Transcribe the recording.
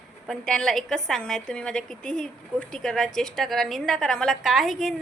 पण त्यांना एकच सांगणं आहे, तुम्ही माझ्या कितीही गोष्टी करा, चेष्टा करा, निंदा करा, मला काही घेणं.